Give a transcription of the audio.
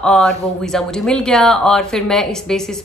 और वो वीज़ा मुझे मिल गया। और फिर मैं इस बेसिस